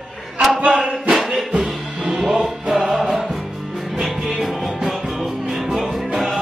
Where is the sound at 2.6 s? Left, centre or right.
Right.